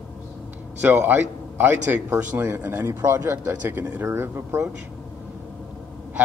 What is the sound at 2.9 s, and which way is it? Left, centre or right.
A man's voice, right.